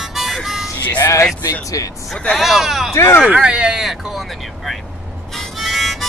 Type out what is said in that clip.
She has big tits. What the hell? Dude! All right, yeah, cool, and then you. All right.